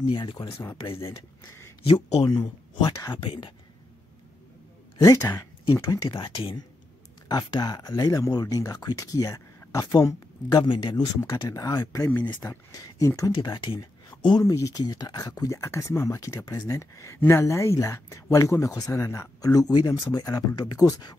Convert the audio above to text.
Ni alikuwa anasimama president. You all know what happened. Later in 2013, after Raila Amolo Odinga kuitikia a form government ya nusu mkate na awe prime minister in 2013, Uhuru Muigai Kenyatta akakuja akasimama kiti ya president, na Raila walikuwa wamekosana na William Samoei Arap Ruto because